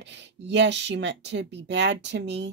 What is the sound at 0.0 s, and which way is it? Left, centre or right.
Speech, right.